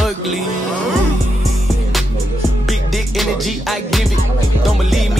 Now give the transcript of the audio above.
Ugly. Big dick energy, I give it. Don't believe me.